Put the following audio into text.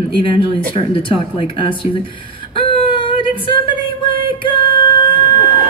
Evangeline's starting to talk like us. She's like, oh, did somebody wake up?